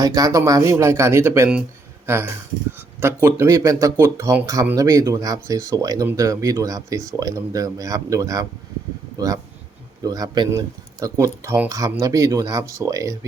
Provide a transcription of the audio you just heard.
รายการต่อมาพี่รายการนี้จะเป็น ตะกรุดนะพี่เป็นตะกรุดทองคำนะพี่ดูนะครับสวยๆเดิมๆพี่ดูนะครับสวยๆเดิมๆเลยครับดูนะครับ ดูครับ ดูครับเป็นตะกรุดทองคำนะพี่ดูนะครับสวย